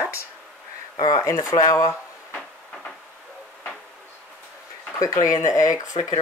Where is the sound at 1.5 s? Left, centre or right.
Left.